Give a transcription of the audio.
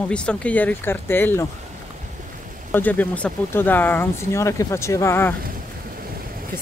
Ho visto anche ieri il cartello. Oggi abbiamo saputo da un signore che